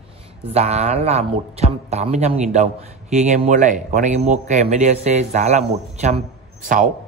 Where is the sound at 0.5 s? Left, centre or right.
Right.